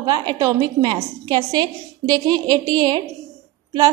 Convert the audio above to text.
होगा atomic mass. कैसे देखें, 88 प्लस।